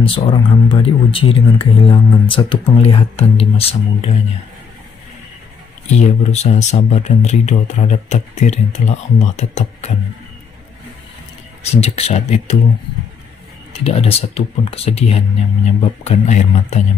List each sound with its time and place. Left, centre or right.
0.0 s speech: left
5.9 s speech: left
11.7 s speech: left
13.7 s speech: left